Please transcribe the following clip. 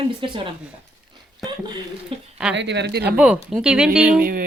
Biscuits ఇవ్వడానికి. అబ్బో, ఇంకా ఇవేంటి?